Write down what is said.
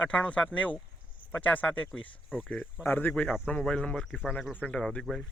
98790 50721. Okay, હાર્દિકભાઈ, આપનો mobile number, કિસાન agro centre, હાર્દિકભાઈ.